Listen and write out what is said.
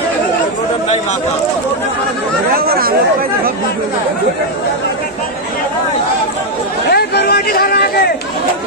এই।